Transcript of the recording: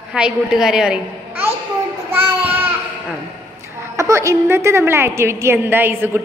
Hi കൂട്ടുകാരെ പറയും. അപ്പോൾ ഇന്നത്തെ നമ്മൾ ആക്ടിവിറ്റി എന്താ?